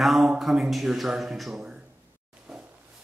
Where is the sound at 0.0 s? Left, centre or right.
Centre.